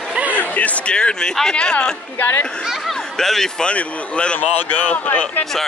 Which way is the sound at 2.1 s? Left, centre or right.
Left.